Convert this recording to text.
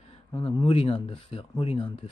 そんな無理なんですよ。無理なんです。